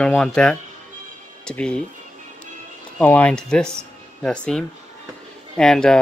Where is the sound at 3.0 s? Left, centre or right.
Centre.